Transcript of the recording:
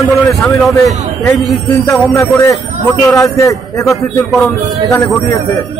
আন্দোলনে সামিল হবে এই চিন্তা ভাবনা করে মতুয়ারা আজকে একত্রিতকরণ এখানে ঘটিয়েছে।